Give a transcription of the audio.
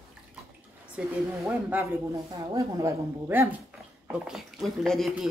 Swete nou wè, m pa vle pou nou pa wè, pou nou pa ban m pwoblèm. Ok, wè tou lè de pye.